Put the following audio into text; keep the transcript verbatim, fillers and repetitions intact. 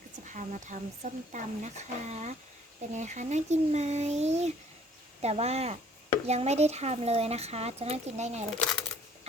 ก็จะพามาทำส้มตำนะคะ เป็นไงคะ น่ากินไหม แต่ว่ายังไม่ได้ทำเลยนะคะ จะน่ากินได้ไงล่ะ